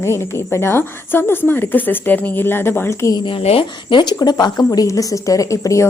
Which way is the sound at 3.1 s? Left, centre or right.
Left.